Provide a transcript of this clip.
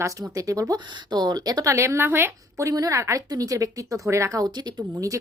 Last মুহূর্তে এটাই বলবো, তো এতটা লেম না হয়ে পরিমণির আরেকটু নিজের ব্যক্তিত্ব ধরে রাখা উচিত, একটু নিজে।